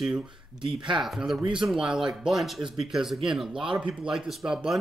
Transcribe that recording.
deep half. Now, the reason why I like bunch is because, again, a lot of people like this about bunch.